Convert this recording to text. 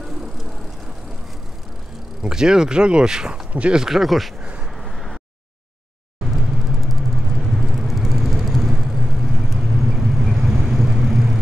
Gdzie jest Grzegorz? Gdzie jest Grzegorz?